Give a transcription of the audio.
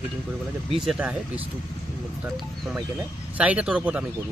কৰিব লাগে। বীজ এটা আহে, বীজটো তাত সোমাই কেনে চাৰিটা তৰপত আমি কৰোঁ।